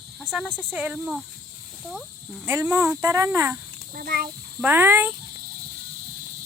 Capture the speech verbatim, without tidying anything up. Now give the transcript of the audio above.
Asan na si si Elmo? Ito? Elmo, tara na. Bye-bye. Bye!